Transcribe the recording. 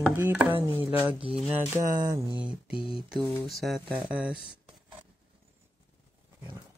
Hindi pa nila ginagamit dito sa taas. Yan.